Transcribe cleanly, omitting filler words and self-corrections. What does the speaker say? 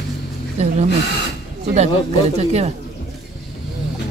તો રમે છે. સુધા કરે છે કેવા.